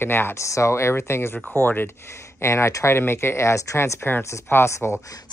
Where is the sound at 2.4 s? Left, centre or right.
Left.